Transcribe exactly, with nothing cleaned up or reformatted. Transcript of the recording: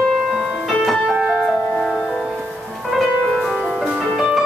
(no speech)